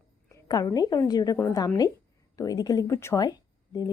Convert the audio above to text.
কারণ নেই, কারণ জিরোটার কোনো দাম নেই। তো এদিকে লিখবো 6।